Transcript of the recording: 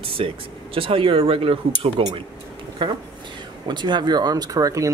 6. Just how your regular hoops will go in. Okay? Once you have your arms correctly in